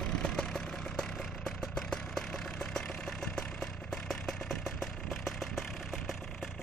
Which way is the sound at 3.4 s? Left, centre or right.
Centre.